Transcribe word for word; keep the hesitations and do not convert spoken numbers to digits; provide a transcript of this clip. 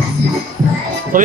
So